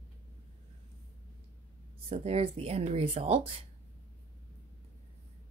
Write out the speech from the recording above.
So there's the end result.